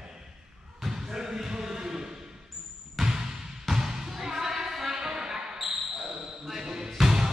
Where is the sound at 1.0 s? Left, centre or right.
Centre.